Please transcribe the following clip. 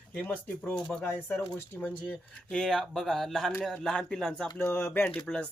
हे मस्ती प्रो बघा, हे सर्व गोष्टी म्हणजे हे बघा, लहान लहान पिल्लांचं आपलं बँडी प्लस.